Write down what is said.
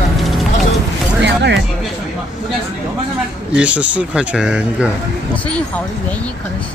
两个人。 14块钱一个。生意好的原因可能是。